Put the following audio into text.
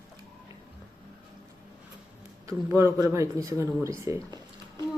তুমি বড় করে বাইট নিছো কেন মরিছে?